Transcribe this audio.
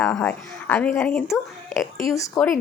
হয়। আমি এখানে কিন্তু ইউজ করিনি।